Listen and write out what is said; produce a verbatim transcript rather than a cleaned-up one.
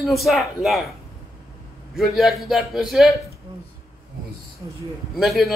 Nous ça, là. Je dis à qui date, monsieur? onze. Maintenant.